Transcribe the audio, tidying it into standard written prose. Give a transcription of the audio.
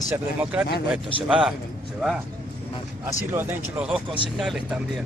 Ser democrático, esto se va, se va. Así lo han hecho los dos concejales también.